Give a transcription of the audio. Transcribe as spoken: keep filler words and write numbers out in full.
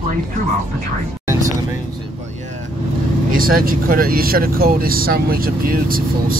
Throughout the train. Into the music, but yeah. He said you could you should have called this sandwich a beautiful.